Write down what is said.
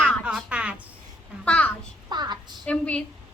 อ๋อตาด ตาช ตาช MV.